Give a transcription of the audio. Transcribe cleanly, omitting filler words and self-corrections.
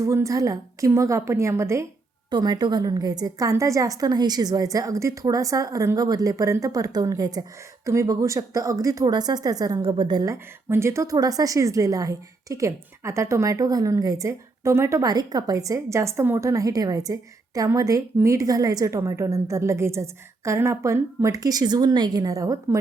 शिजवून झाला की मग आपण यामध्ये टोमॅटो घालून घ्यायचे. कांदा जास्त नाही शिजवायचा, अगदी थोडासा रंग बदलेपर्यंत परतवून घ्यायचा. तुम्ही बघू शकता अगदी थोडासाच त्याचा रंग बदलला आहे, म्हणजे तो थोडासा शिजलेला आहे. ठीक आहे, आता टोमॅटो घालून घ्यायचे. टोमॅटो बारीक कापायचे, जास्त मोठं नाही ठेवायचे. त्यामध्ये मीठ घालायचं टोमॅटो नंतर लगेचच, कारण आपण मटकी शिजवून नाही घेणार आहोत.